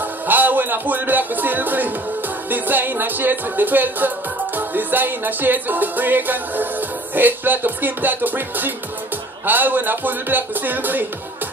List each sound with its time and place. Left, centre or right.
0.0 s music: right